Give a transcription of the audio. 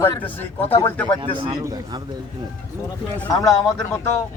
পারতেছি, কথা বলতে পারতেছি। আমরা আমাদের মতো।